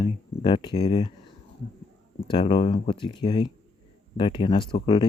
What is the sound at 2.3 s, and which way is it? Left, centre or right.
Speech, centre.